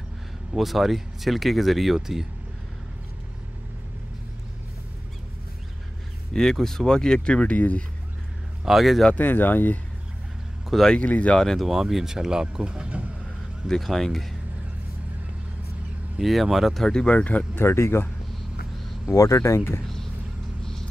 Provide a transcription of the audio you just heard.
वो सारी छिलके के ज़रिए होती है। ये कोई सुबह की एक्टिविटी है जी। आगे जाते हैं जहाँ ये खुदाई के लिए जा रहे हैं तो वहाँ भी इंशाल्लाह आपको दिखाएंगे। ये हमारा 30 बाई 30 का वाटर टैंक है।